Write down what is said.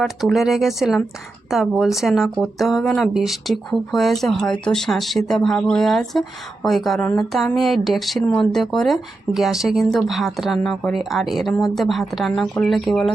তুলে রেখেছিলাম, তা বলছে না করতে হবে না, বৃষ্টি খুব হয়েছে, হয়তো স্যাঁতসেঁতে ভাব হয়ে আছে, ওই কারণে। তা আমি এই ডেকচির মধ্যে করে গ্যাসে কিন্তু ভাত রান্না করি। আর এর মধ্যে ভাত রান্না করলে কী বলো।